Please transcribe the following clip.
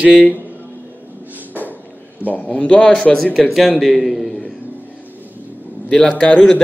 Bon, on doit choisir quelqu'un de la carrure.